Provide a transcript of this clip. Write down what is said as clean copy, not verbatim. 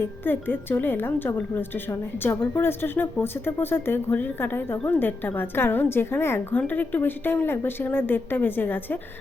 দেখতে দেখতে চলে এলাম জবলপুর স্টেশনে। জবলপুর স্টেশনে পৌঁছাতে পৌঁছাতে ঘড়ির কাঁটায় তখন 1:30 বাজে, কারণ যেখানে 1 ঘন্টার একটু বেশি টাইম লাগবে সেখানে 1:30 বেজে গেছে।